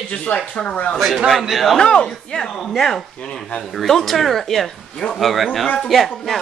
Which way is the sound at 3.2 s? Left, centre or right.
Left.